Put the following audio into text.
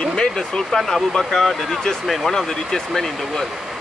It made the Sultan Abu Bakr the richest man, one of the richest men in the world.